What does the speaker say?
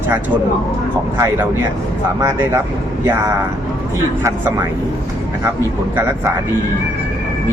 ชาชนของไทยเราเนี่ยสามารถได้รับยาที่ทันสมัย นะครับ มีผลการรักษาดี